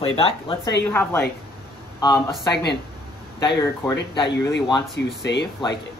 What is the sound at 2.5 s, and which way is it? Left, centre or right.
Speech, left.